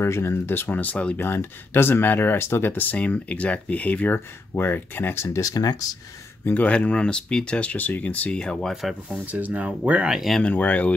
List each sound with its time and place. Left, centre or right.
0.0 s speech: left
1.1 s speech: left
6.4 s speech: left
9.2 s speech: right
10.1 s speech: centre
10.4 s speech: left